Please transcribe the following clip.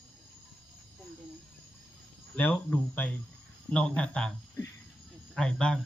แล้วดูไปนอกหน้าต่าง ใครบ้าง